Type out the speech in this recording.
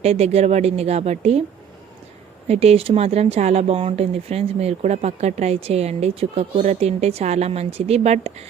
దగ్గర పడింది కాబట్టి. టేస్ట్ మాత్రం చాలా బాగుంటుంది ఫ్రెండ్స్, మీరు కూడా పక్కా ట్రై చేయండి. చుక్కకూర తింటే చాలా మంచిది. బట్.